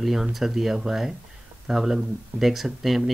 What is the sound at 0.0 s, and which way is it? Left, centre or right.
Speech, centre.